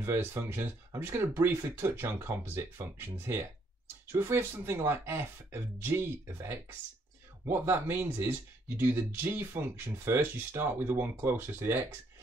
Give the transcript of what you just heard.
Inverse functions. I'm just going to briefly touch on composite functions here. So if we have something like f of g of x, what that means is you do the g function first, you start with the one closest to the x,